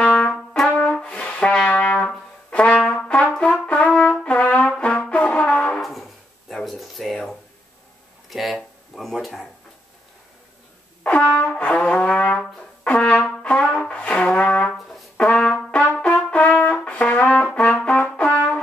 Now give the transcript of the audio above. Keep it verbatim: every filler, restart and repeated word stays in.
That was a fail. Okay, one more time.